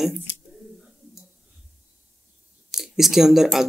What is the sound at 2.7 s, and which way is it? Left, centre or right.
Speech, centre.